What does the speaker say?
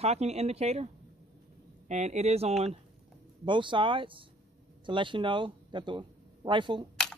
Cocking indicator, and it is on both sides to let you know that the rifle